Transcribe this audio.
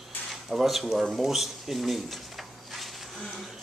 Of us who are most in need.